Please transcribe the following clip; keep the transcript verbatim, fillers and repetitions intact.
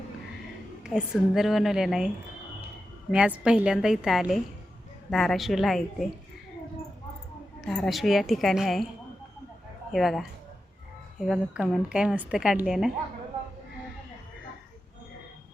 काय सुंदर बनवले नाही. मी आज पहिल्यांदा इथं आले. धाराशिवला आहे ते, धाराशिव या ठिकाणी आहे. हे बघा, हे बघा, कमान काय मस्त काढले ना.